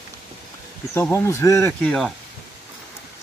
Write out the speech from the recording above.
Então vamos ver aqui, ó.